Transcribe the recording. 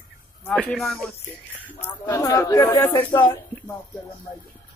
माफी मांगो उससे। माफ कर दिया सरकार। माफ कर दे भाई।